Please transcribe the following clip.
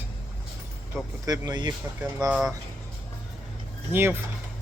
То потрібно їхати на Гнів.